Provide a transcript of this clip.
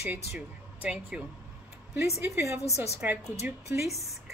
You. Thank you. Please, if you haven't subscribed, could you please?